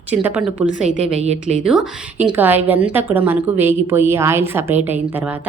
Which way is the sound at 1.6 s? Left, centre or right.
Centre.